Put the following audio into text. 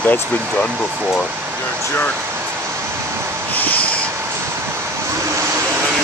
That's been done before. You're a jerk.